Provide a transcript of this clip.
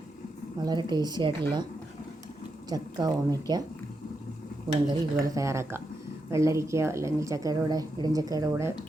വളരെ ടേസ്റ്റി ആയിട്ടുള്ള ചക്ക ഓമയ്ക്ക പുളിങ്കറി ഇതുപോലെ തയ്യാറാക്കാം. വെള്ളരിക്ക അല്ലെങ്കിൽ ചക്കയുടെ കൂടെ, ഇടിഞ്ചക്കയുടെ കൂടെ.